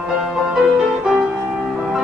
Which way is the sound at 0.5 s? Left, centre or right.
Centre.